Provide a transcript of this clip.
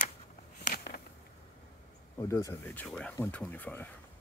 Oh, it does have HOA, 125.